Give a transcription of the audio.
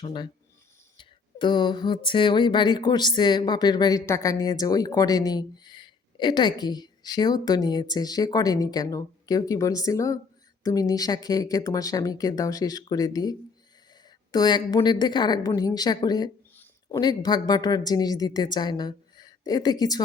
না। তো হচ্ছে ওই বাড়ি করছে বাপের বাড়ির টাকা নিয়ে, যে ওই করেনি, এটা কি? সেও তো নিয়েছে, সে করেনি কেন? কেউ কি বলছিল তুমি নেশা খেয়ে খেয়ে তোমার স্বামীকে দাও শেষ করে দিই? তো এক বোনের দেখে আরেক বোন হিংসা করে অনেক ভাগ বাটোয়ার জিনিস দিতে চায় না। এতে কিছু।